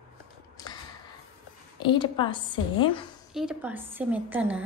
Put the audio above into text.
ඊට පස්සේ මෙතන.